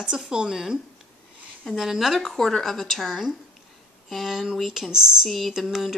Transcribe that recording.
That's a full moon. And then another quarter of a turn, and we can see the moon.